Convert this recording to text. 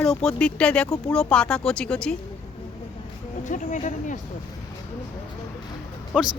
আর ওপর দিকটায় দেখো পুরো পাতা কচি কচি। ছোট মেয়েটাকে নিয়ে আসতো। ওর।